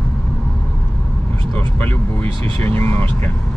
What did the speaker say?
Ну что ж, полюбуюсь еще немножко.